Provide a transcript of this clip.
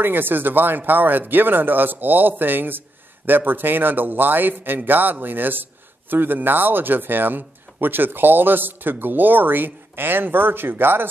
As his divine power hath given unto us all things that pertain unto life and godliness through the knowledge of him which hath called us to glory and virtue. God has